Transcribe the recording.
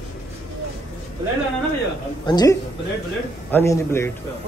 Blade लाना ना भैया? हाँ जी? ब्लेड। हाँ जी, हाँ जी, ब्लेड।